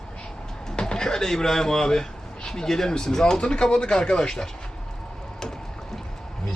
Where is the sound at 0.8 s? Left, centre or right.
Centre.